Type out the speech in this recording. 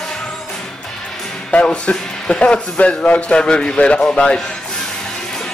That was the best Rockstar movie you made all night.